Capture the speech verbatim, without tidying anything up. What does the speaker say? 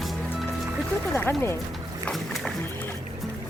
그 뚫고 나갔네.